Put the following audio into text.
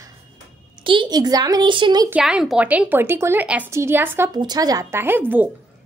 कि एग्जामिनेशन में क्या इंपॉर्टेंट पर्टिकुलर एस्टीरियाज का पूछा जाता है वो।